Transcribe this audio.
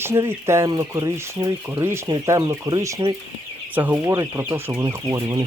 Коричневий, темно-коричневий, коричневий, темно-коричневий. Це говорить про те, що вони хворі. Вони